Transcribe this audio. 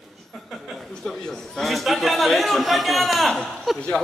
Stand Tatjana, Tatjana!